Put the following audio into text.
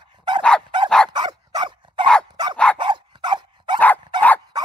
(no speech)